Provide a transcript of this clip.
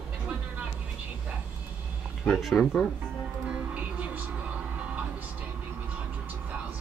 And whether or not you achieve that. Connection info. 8 years ago, I was standing with hundreds of thousands.